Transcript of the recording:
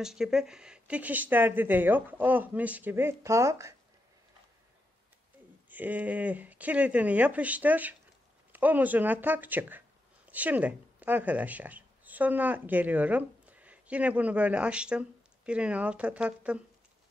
Gibi dikiş derdi de yok. Oh mis gibi tak. Kilidini yapıştır. Omuzuna tak çık. Şimdi arkadaşlar, sonuna geliyorum. Yine bunu böyle açtım. Birini alta taktım.